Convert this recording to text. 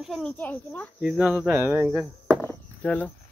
से नीचे आई थी ना। इतना तो है भयंकर। चलो।